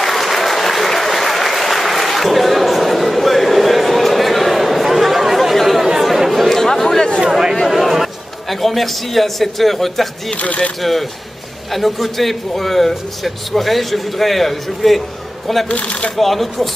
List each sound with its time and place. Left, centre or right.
0.0 s applause: centre
5.9 s chatter: centre
6.5 s chatter: centre
7.2 s speech: centre
7.6 s a man's voice: centre
10.3 s speech: left
10.8 s a man's voice: centre
15.7 s speech: left
16.2 s a man's voice: centre